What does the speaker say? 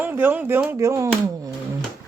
병병병.